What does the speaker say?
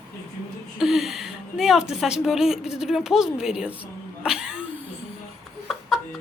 Ne yaptın sen şimdi böyle bir de duruyorsun, poz mu veriyorsun?